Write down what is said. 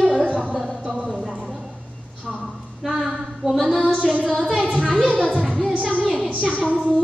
而同的都回来了。好，那我们呢选择在茶叶的产业上面下功夫。